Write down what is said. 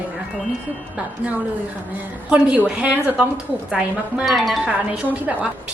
นะแต่ว่านี่คือแบบเงาเลยค่ะแม่ คนผิวแห้งจะต้องถูกใจมากๆนะคะ ในช่วงที่แบบว่า